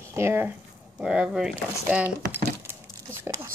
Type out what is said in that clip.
Here, wherever you can stand. Just gonna